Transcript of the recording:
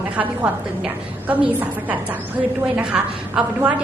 นะคะ มีความตึงเนี่ยก็มีสารสกัดจากพืชด้วยนะคะ เอาเป็นว่า